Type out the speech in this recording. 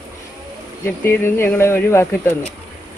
ജപ്തിയിൽ നിന്ന് ഞങ്ങളെ ഒഴിവാക്കി തന്നു.